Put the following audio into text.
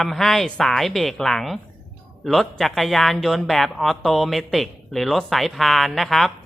ำให้สายเบรกหลัง รถจักรยานยนต์แบบ automatic หรือรถสายพานนะครับ